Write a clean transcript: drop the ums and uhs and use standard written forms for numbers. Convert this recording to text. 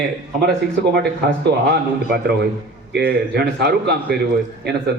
અમારા શિક્ષકો માટે ખાસ તો આ નોંધપાત્ર હોય કે જેણે સારું કામ કર્યું હોય એના.